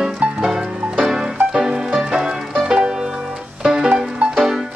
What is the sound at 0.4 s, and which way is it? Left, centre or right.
Music, centre.